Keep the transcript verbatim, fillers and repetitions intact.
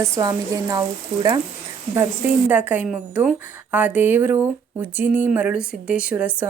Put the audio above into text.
ಸ್ವಾಮಿಗೆ ನಾವು ಕೂಡ ಭಕ್ತಿಯಿಂದ ಕೈ ಮುಗಿದು ಆ ದೇವರು ಉಜ್ಜಿನಿ ಮರಳು ಸಿದ್ದೇಶ್ವರ ಸ್ವಾಮಿ.